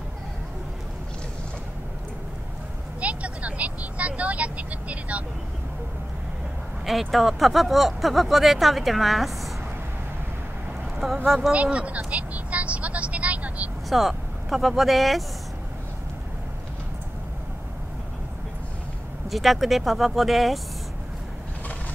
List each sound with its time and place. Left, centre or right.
3.0 s vehicle: right
6.9 s speech: centre
11.2 s speech: centre
11.5 s vehicle: right
13.8 s speech: centre
19.2 s speech: centre